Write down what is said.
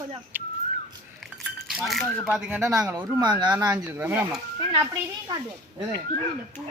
வந்ததுக்கு பார்த்தீங்கன்னா நாங்கள் ஒரு மாங்காய் நாஞ்சிருக்கிறோம். ஆமா. அப்படி இதையும் காட்டுவோம். எது?